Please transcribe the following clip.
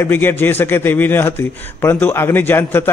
Brigade જઈ શકે તેવી ન હતી, પરંતુ આગની જાણ થતાં.